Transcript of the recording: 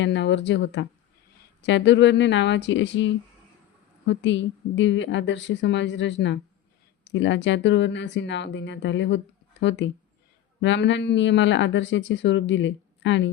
यांना वर्ज्य होता. चातुर्वर्ण्य नावाची अशी होती दिव्य आदर्श समाजरचना. तिला चातुर्वर्ण्य असे नाव देण्यात आले होते. ब्राह्मणांनी नियमाला आदर्शाचे स्वरूप दिले आणि.